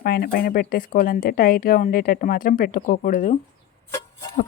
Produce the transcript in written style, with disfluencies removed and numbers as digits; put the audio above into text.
పైన పైన పెట్టేసుకోవాలంతే, టైట్గా ఉండేటట్టు మాత్రం పెట్టుకోకూడదు.